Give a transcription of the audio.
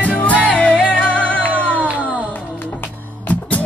Well.